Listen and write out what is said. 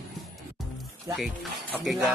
Oke guys.